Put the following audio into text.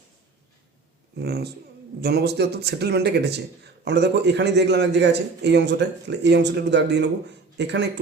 জনবসতি অর্থাৎ সেটেলমেন্টে কেটেছে। আমরা দেখো এখানেই দেখলাম এক জায়গায় আছে এই অংশটায়, তাহলে এই অংশটা একটু দাগ দিয়ে নেবো। এখানে একটু।